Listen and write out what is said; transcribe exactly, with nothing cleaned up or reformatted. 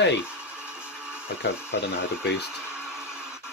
Hey! I can't, I don't know how to boost.